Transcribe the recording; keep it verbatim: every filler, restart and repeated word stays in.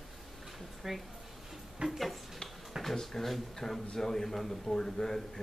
That's great. Yes. Jessica, I'm Tom Buzzelli, I'm on the Board of Ed.